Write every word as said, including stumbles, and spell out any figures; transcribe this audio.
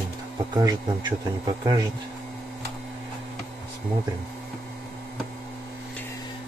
Покажет нам что-то, не покажет. Посмотрим.